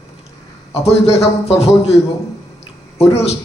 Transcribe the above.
അപ്പോൾ ഇദ്ദേഹം പെർഫോം ചെയ്യുന്നു. ഒരു